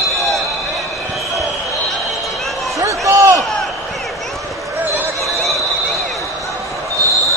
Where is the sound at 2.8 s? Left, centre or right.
Right.